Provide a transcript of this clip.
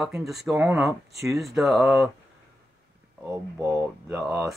Fucking just go on up, choose the